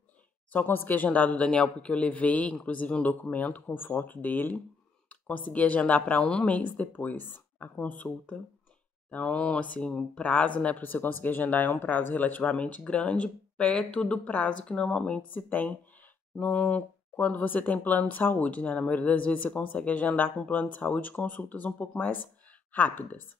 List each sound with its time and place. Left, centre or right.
0.5 s a woman's voice: left